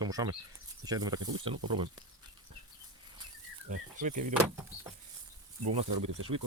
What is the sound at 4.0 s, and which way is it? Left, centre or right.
Speech, right.